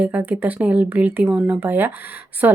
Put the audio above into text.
Break ಹಾಕಿದ ತಕ್ಷಣ ಎಲ್ಲಿ ಬೀಳ್ತೀವೋ ಅನ್ನೋ ಭಯ. ಸೊ.